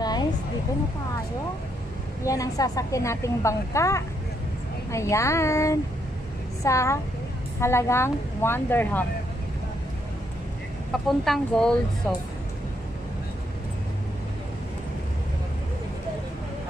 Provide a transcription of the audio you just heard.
Guys, dito na tayo. Yan ang sasakyan nating bangka. Ayan. Sa halagang 1 dirham. Papuntang Gold Souk.